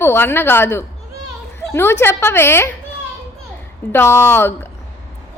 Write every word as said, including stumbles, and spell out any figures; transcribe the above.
అన్న కాదు, నువ్వు చెప్పవే. డాగ్.